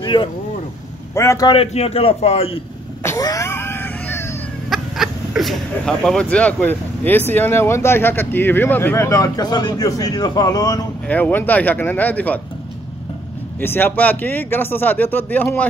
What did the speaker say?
Põe a caretinha que ela faz. Rapaz, vou dizer uma coisa. Esse ano é o ano da jaca aqui, viu, meu amigo? É verdade, que essa linguiça ferida falando. É o ano da jaca, né, Edivaldo? Esse rapaz aqui, graças a Deus, todo dia arruma uma